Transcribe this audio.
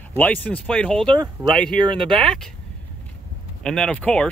License plate holder right here in the back. And then of course,